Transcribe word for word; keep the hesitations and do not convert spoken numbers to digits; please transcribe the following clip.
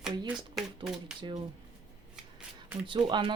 Поїздку в Турцію. У цю.